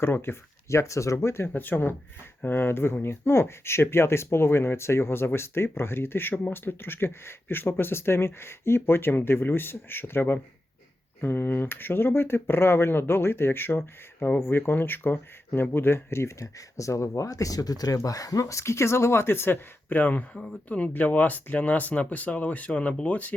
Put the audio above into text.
кроків. Як це зробити на цьому двигуні? Ну, ще п'ятий з половиною — це його завести, прогріти, щоб масло трошки пішло по системі. І потім дивлюсь, що треба що зробити? Правильно долити, якщо в віконечко не буде рівня. Заливати сюди треба. Ну, скільки заливати, це прям для вас, для нас написали ось на блоці.